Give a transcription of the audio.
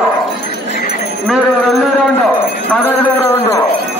మీరు వెళ్ళే రౌండ్ 15వ రౌండ్.